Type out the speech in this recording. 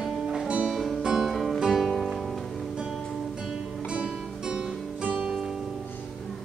(no speech)